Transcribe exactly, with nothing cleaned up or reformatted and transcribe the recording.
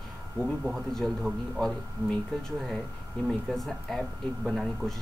वो भी बहुत ही जल्द होगी। और मेकर जो है, ये मेकर्स ने ऐप एक बनाने की कोशिश।